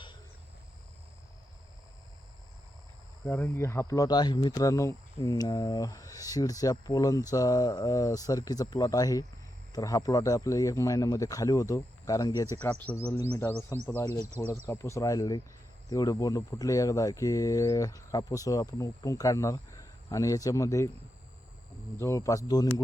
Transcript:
कारण की हा प्लॉट आहे मित्रांनो, सीडच्या पोलनचा सरकीचा प्लॉट आहे. तर हा प्लॉट आपल्या एक महिन्यामध्ये खाली होतो, कारण की याचे कापसाचं लिमिट आता संपत आलेलं आहे. थोडंसं कापूस राहिलेलं आहे, तेवढे बोंड फुटले एकदा की कापूस आपण उपटून काढणार. आणि याच्यामध्ये जवळपास दोन्ही.